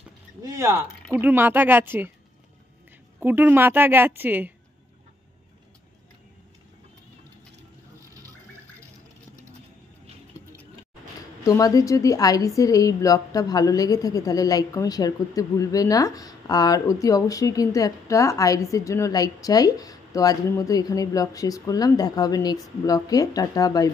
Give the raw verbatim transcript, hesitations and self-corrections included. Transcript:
কুটুর মাথা গেছে, কুটুর মাথা গেছে। তোমাদের যদি আইরিসের এই ব্লগটা ভালো লেগে থাকে তাহলে like comment share করতে ভুলবে না। আর অতি অবশ্যই কিন্তু একটা আইরিসের জন্য লাইক চাই। তো আজকের মতো এখানেই ব্লগ শেষ করলাম, দেখা হবে নেক্সট ব্লগে। Tata, bye.